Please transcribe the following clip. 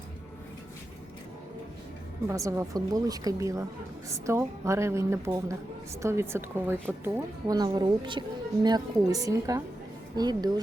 Базова футболочка біла 100 гривень неповних, 100% котон, вона в рубчик, м'якусінька і дуже.